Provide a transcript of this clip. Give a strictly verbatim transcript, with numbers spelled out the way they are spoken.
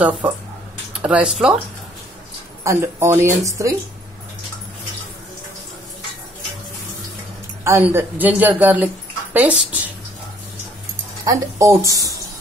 Of rice flour and onions three and ginger garlic paste and oats.